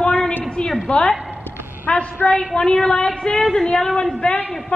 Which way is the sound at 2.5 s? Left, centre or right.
Centre.